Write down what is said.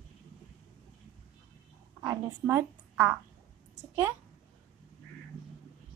अलिफ मद आ, ठीक है।